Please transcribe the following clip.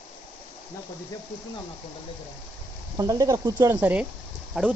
నా కొద్దిసేపు కూర్చుందాం నా కొండల దగ్గర. కొండల దగ్గర కూర్చోవడం సరే, అడుగు.